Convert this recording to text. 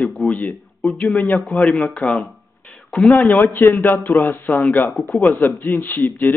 Teguye, ujye umenya ko harimo akantu. Ku mwanya wa cyenda turahasanga kukubaza byinshi.